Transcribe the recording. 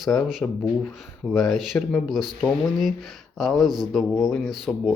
Це вже був вечір. Ми були стомлені, але задоволені собою.